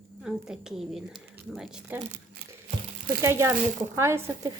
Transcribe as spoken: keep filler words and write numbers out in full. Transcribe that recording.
Ось такий він, бачите. Хоча я не кохаюся в тих.